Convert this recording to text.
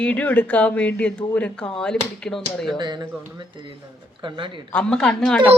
Video എടുക്കാൻ വേണ്ടി എന്തോരം കാല് പിടിക്കണമെന്നറിയോ? எனக்கு ஒண்ணுமே தெரியல, கண்ணாடி. അമ്മ കണ്ണ് കാണണ്ട.